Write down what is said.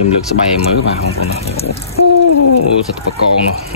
ខ្ញុំលើកស្បៃឲ្យមើលបាទបងប្អូនអូសិតបកងនោះ។